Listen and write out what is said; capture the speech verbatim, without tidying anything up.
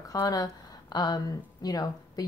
Arcana, um, you know, but